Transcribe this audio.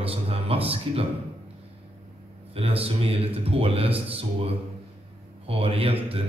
En sån här mask ibland. För den som är lite påläst så har hjälten